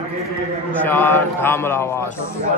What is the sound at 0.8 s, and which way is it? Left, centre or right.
A man's voice, centre.